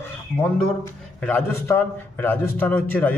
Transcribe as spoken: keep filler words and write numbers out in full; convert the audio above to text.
বন্দর। রাজস্থান, রাজস্থান হচ্ছে।